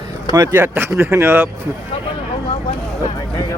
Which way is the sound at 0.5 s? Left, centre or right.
Right.